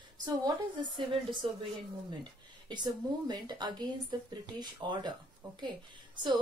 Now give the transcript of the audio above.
So what is the civil disobedience movement? It's a movement against the British order. Okay. So